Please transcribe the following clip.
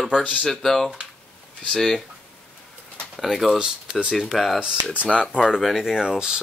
To purchase it though, if you see, and it goes to the season pass. It's not part of anything else.